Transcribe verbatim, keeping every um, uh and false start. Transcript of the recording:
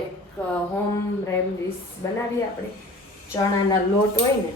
એક હોમ રેમડીઝ બનાવીએ આપણે. ચણાના લોટ હોય ને.